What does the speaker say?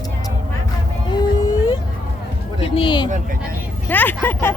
คลิปนี้